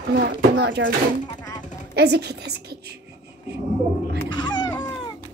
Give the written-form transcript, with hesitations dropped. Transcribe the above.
Not joking. There's a kid, there's a kid. Shh. I know.